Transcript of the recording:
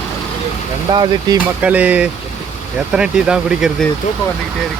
ரெண்டாவது டீ மக்களே. எத்தனை டீ தான் குடிக்கிறது, தூக்கம் வந்துக்கிட்டே இருக்கு.